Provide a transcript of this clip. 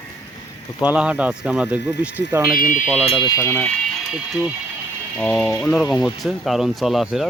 তো কলাহাট আজকে আমরা দেখব। বৃষ্টির কারণে কিন্তু কলাটা বেচাকেনা একটু অন্যরকম হচ্ছে, কারণ চলাফেরা।